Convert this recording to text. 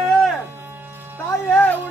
தாயே.